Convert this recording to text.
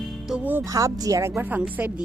তবুও ভাবছি আর একবার ফাঙ্গিসাইড।